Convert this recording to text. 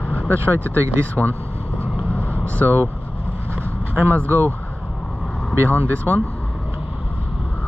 Let's try to take this one. So I must go behind this one.